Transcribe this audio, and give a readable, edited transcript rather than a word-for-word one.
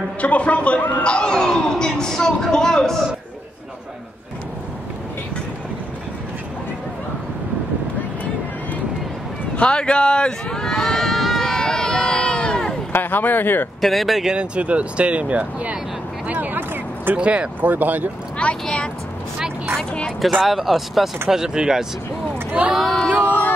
Triple front flip. Oh, it's so close. Hi guys. Hi, how many are here? Can anybody get into the stadium yet? Yeah, I can't. Who can't? Corey behind you. I can't. I can't. I can't. Because I have a special present for you guys. No.